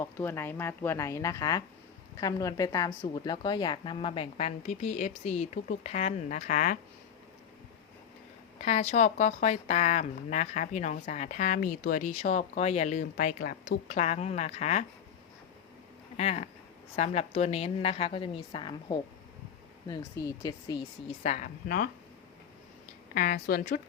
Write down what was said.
อกตัวไหนมาตัวไหนนะคะ คำนวณไปตามสูตรแล้วก็อยากนำมาแบ่งปันพี่ๆ FC ทุกๆท่านนะคะ ถ้าชอบก็ค่อยตามนะคะ พี่น้องจ๋าถ้ามีตัวที่ชอบก็อย่าลืมไปกลับทุกครั้งนะคะ สำหรับตัวเน้นนะคะก็จะมี 3 6 1 4 7 4 4 3 เนาะ ส่วนชุด